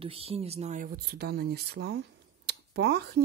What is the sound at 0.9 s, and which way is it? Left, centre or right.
Speech, right.